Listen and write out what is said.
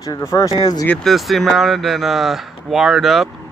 The first thing is to get this thing mounted and wired up.